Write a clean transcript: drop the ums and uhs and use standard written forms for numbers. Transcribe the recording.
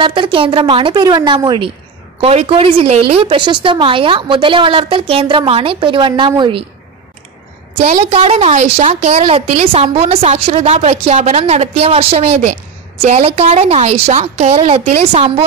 വളർത്തൽ കേന്ദ്രമാണ് പെരുവണ്ണാമൂഴി. കോഴിക്കോട് ജില്ലയിലെ പ്രശസ്തമായ മുതല വളർത്തൽ കേന്ദ്രമാണ് പെരുവണ്ണാമൂഴി. ചേലക്കാടൻ ആയിഷ കേരളത്തിലെ സമ്പൂർണ്ണ സാക്ഷരതാ പ്രഖ്യാപനം നടത്തിയ വർഷമേത്? ചേലക്കാടൻ ആയിഷ കേരളത്തിലെ സമ്പൂർണ്ണ